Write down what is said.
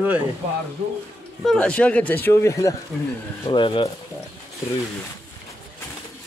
العشاء كنتعشاو به حنا. والله غير.